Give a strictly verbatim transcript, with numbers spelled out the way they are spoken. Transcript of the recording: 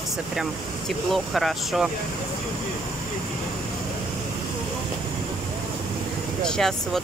Прям тепло, хорошо. Сейчас вот.